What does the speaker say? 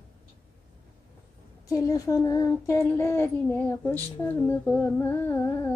Telefonun tellerine kuşlar mı konar?